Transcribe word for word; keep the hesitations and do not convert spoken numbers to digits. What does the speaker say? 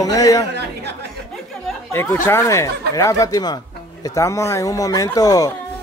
Con ella. Escúchame, mira, Fátima, estamos en un momento.